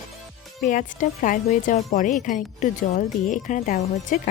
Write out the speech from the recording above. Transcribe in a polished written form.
পেঁয়াজটা ফ্রাই হয়ে যাওয়ার পরে এখানে একটু জল দিয়ে এখানে দেওয়া হচ্ছে।